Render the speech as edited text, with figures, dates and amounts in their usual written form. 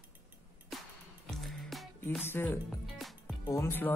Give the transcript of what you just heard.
इस Ohm's law.